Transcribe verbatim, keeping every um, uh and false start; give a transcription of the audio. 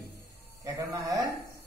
क्या करना है?